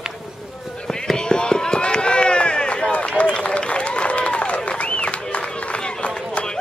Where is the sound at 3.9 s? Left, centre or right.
Left.